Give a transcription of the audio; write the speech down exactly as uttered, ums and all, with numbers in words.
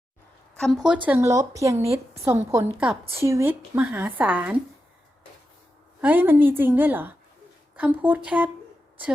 คำพูดเชิงลบเพียงนิดส่งผลกับชีวิตมหาศาล เฮ้ย มันมีจริงด้วยเหรอ คำพูดแค่